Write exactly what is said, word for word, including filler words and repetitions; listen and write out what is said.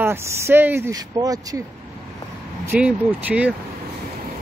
Seis spots de embutir.